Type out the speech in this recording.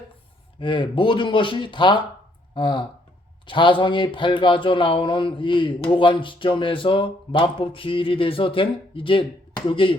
모든 것이 다 자성이 밝아져 나오는 이 오관 지점에서 만법 기일이 돼서 된 이제 여기.